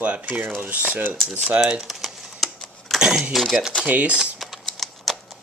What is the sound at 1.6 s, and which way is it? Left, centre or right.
Speech, centre.